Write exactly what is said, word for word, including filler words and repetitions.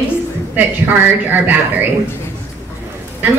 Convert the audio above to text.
That charge our battery.